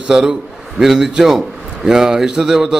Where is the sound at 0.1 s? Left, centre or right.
Centre.